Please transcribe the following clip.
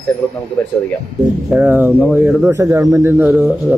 നമുക്ക് പരിശോധിക്കാം. നമ്മൾ ഇടതുപക്ഷ ഗവൺമെൻറ്റിൻ്റെ ഒരു